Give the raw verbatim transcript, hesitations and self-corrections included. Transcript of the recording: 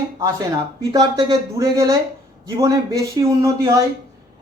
আসে না। পিতার থেকে দূরে গেলে জীবনে বেশি উন্নতি হয়।